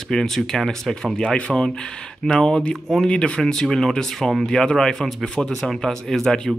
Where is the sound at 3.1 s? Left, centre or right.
Centre.